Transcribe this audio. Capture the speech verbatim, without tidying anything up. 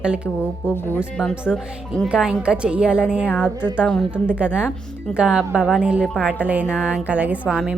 ఊపు, goose bumps, ఇంకా ఇంకా చెయ్యాలనే ఆతృత ఉంటుంది కదా. ఇంకా భవానీల పాటలైనా, ఇంకా అలాగే స్వామి.